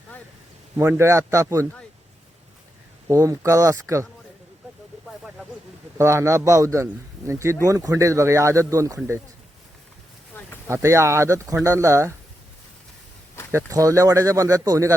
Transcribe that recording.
मंडळी, आत्ता आपण ओमकार रासकर, राहणार बावधन, यांची दोन खोंडे आहेत बघा. या आदत दोन खोंडे आहेत. आता या आदत खोंडांना त्या थोरल्या वाड्याच्या बंदरात पोहणी.